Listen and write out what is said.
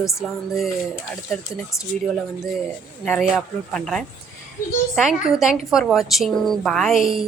வீடியோஸ்லாம் வந்து அடுத்தடுத்து நெக்ஸ்ட் வீடியோவில் வந்து நிறையா அப்லோட் பண்ணுறேன். Thank you for வாட்சிங். பாய்.